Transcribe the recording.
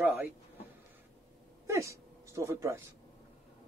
This, Stortford Press.